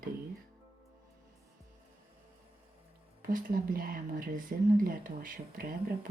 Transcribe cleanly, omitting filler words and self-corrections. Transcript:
Вдих. Послабляємо резину для того, щоб ребра.